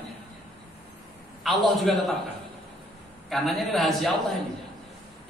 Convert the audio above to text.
Allah juga tetapkan. Karena ini rahasia Allah ini.